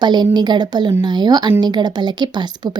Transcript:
ఎన్ని గడపలు ఉన్నాయో అన్ని గడపలకి పసుపు.